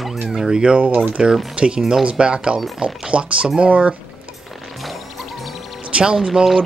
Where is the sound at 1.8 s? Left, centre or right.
Centre; by 3.9 s right.